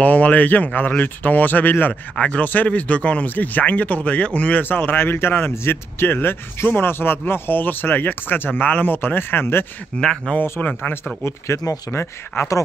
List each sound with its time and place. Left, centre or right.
0.0 s speech: left
2.1 s speech: left
9.9 s speech: centre
10.6 s speech: left
11.2 s speech: left